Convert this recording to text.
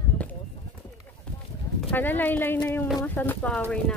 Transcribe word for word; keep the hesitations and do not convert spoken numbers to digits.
Halalaylay na yung mga sunflower na.